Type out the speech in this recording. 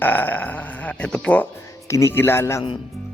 Ito po, kinikilalang